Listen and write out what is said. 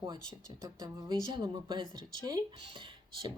Хочуть. Тобто виїжджали ми без речей, ще.